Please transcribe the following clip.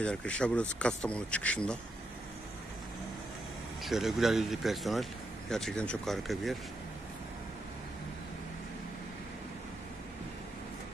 Arkadaşlar burası Kastamonu çıkışında. Şöyle güler yüzlü personel. Gerçekten çok harika bir yer.